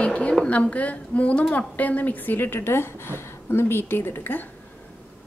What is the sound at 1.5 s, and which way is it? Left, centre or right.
Speech, left.